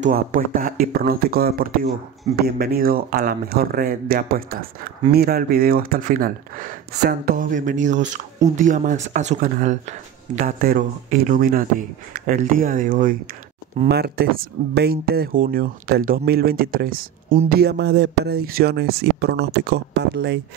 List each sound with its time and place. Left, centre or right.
0.0 s speech: right